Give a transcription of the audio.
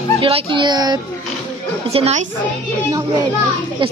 You liking your... Is it nice? Not really.